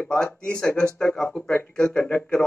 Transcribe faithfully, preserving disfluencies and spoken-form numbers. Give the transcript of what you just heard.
बाद तीस अगस्त तक आपको प्रैक्टिकल कंडक्ट करवा।